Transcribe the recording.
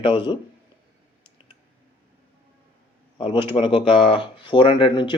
house almost మనకు ఒక 400 నుంచి